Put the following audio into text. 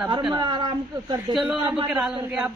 और मैं आराम कर देती। चलो, अब करा लूंगी। आप।